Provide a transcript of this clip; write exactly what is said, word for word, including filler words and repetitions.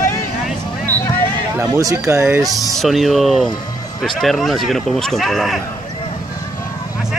La música es sonido externo, así que no podemos controlarla.